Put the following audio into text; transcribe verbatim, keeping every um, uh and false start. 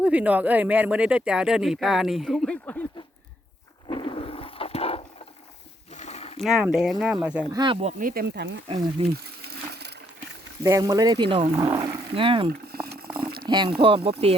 พี่น้องเอ้ยแม่นบ่ได้เด้อจ้าเด้อนี่ปลานี่ กูไม่ไป งามแดงงามมาซั่น ห้าบวกนี้เต็มถังอะ เออนี่ แดงหมดเลยเด้อพี่น้อง งาม แห้งพร้อมบ่เปียก